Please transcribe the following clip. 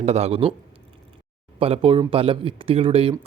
ാകുന്നു. പലപ്പോഴും പല വ്യക്തികളുടെയും.